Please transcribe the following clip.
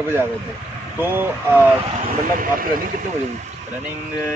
बजे आ गए थे। तो मतलब आपकी रनिंग कितने बजे हुई? रनिंग।